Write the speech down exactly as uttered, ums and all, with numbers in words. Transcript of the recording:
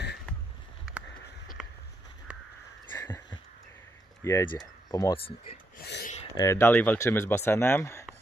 Jedzie pomocnik. Dalej walczymy z basenem.